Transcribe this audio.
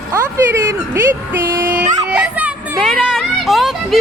Aferin, bitti. Ben kazandım. Beren 10.